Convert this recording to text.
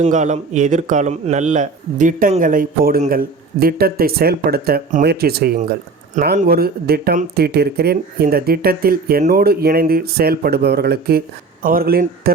வருங்காலம் எதிர்காலம் நல்ல திட்டங்களை போடுங்கள். திட்டத்தை செயல்படுத்த முயற்சி செய்யுங்கள். நான் ஒரு திட்டம் தீட்டியிருக்கிறேன். இந்த திட்டத்தில் என்னோடு இணைந்து செயல்படுபவர்களுக்கு அவர்களின்.